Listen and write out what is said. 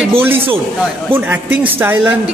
बोली सोड, पूण एक्टिंग स्टायलान.